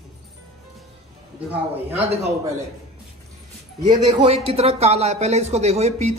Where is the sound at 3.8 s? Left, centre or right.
Centre.